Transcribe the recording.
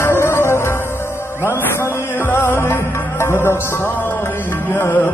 Man sani Badakhshoningga.